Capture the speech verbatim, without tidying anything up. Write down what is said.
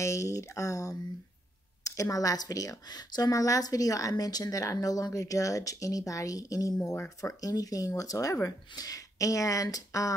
Made um, in my last video. So in my last video, I mentioned that I no longer judge anybody anymore for anything whatsoever. And um,